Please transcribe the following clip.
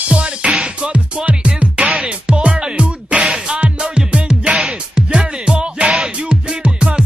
Party people, 'cause this party is burning. For a new dance, I know you've been yearning. Yearning for all you people, 'cause